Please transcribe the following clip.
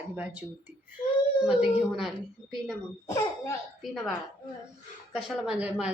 भाजी होती, मग ते घेऊन आले. पी ना मग, पी ना बाळा. कशाला माझ्या.